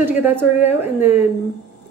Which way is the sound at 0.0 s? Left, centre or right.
Centre.